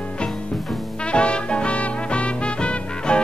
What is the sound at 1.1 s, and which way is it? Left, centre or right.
Music, left.